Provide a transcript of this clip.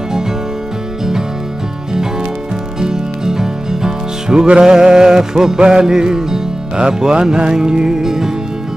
Σου γράφω πάλι από ανάγκη.